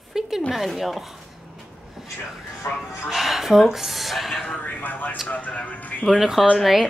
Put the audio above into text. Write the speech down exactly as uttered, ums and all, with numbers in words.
Freaking man, yo. Folks, we're gonna call it a night.